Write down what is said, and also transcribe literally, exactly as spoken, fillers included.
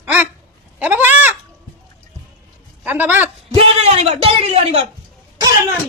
আ এ বাবা, ঠান্ডা ভাত। ডেলি ডেলি আনিবা, ডেলি ডেলি আনিবা, কারণ আমি।